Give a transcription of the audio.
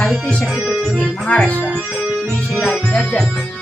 Savitri Shaktipeeth, Pune, Maharashtra. मी शीला दर्जन.